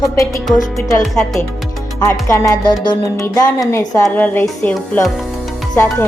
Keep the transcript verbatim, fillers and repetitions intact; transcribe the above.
Orthopaedic hospital ખાતે હાડકાના દર્દોનું નિદાન અને સારવાર રહેશે ઉપલબ્ધ. સાથે.